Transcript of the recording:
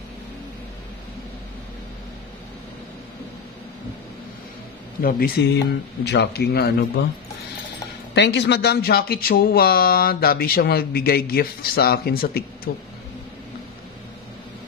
Grabe si Jackie nga ano ba? Thank you, Madam Jackie Choa. Dabi siya magbigay gift sa akin sa TikTok.